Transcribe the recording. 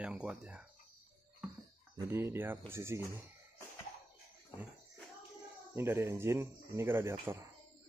Yang kuat ya. Jadi dia posisi gini. Ini dari engine, ini ke radiator.